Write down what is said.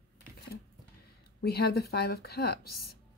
Okay. We have the Five of Cups.